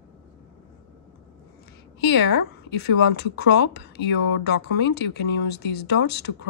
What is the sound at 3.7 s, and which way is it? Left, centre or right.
Speech, left.